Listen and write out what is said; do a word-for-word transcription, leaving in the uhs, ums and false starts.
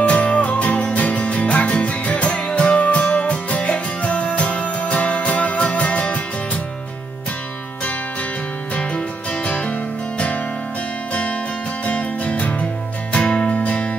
I can see your halo, halo.